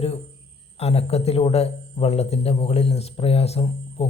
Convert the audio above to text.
ഒരു അനക്കത്തിലൂടെ വെള്ളത്തിന്റെ മുകളിൽ നിഷ്പ്രയാസം.